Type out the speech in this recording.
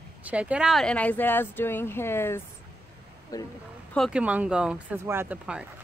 Check it out. And Isaiah's doing his Pokemon Go since we're at the park.